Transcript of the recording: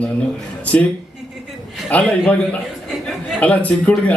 ನಾನು ಅಲ್ಲ, ಇವಾಗ ಅಲ್ಲ, ಚಿಕ್ಕ ಹುಡುಗಿ.